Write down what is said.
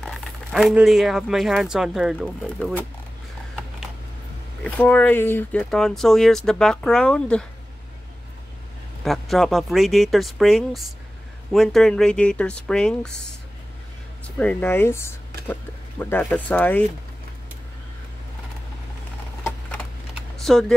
Finally, I have my hands on her though, by the way. Before I get on, so here's the background. Backdrop of Radiator Springs. Winter in Radiator Springs. It's very nice. Put that aside. So